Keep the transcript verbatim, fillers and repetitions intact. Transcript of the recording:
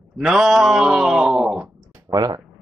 No! Why not?